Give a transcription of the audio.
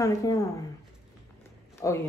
Turn the camera around. Oh yeah.